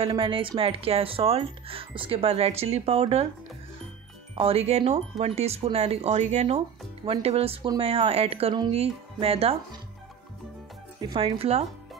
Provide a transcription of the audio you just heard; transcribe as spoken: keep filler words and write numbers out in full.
पहले मैंने इसमें ऐड किया है सॉल्ट, उसके बाद red chilli powder, oregano one teaspoon oregano, one tablespoon मैं यहाँ ऐड करूँगी मैदा, रिफाइंड फ्लावर।